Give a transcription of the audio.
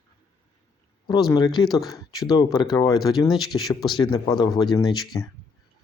Розміри кліток чудово перекривають годівнички, щоб послід не падав в годівнички.